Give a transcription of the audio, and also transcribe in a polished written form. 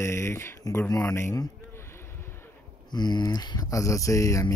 Good morning. आज चाहिँ हामी।